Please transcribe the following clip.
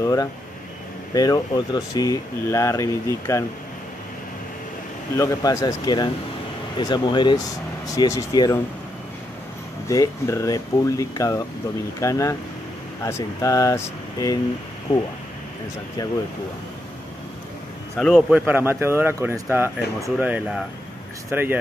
Dora, pero otros sí la reivindican. Lo que pasa es que eran esas mujeres, sí existieron, de República Dominicana, asentadas en Cuba, en Santiago de Cuba. Saludo pues para Mateodora con esta hermosura de la estrella.